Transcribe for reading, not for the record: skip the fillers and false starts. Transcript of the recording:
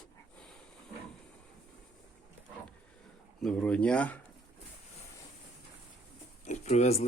Доброго дня. Привезли.